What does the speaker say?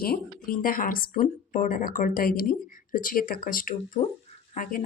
3ರಿಂದ 6 spoon powder ಹಾಕ್ಕೊಳ್ತಾ ಇದ್ದೀನಿ. ರುಚಿಗೆ ತಕ್ಕಷ್ಟು ಉಪ್ಪು, ಹಾಗೆ.